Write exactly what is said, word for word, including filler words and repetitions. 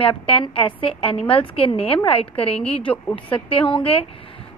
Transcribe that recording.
आप टेन ऐसे एनिमल्स के नेम राइट करेंगी जो उड़ सकते होंगे।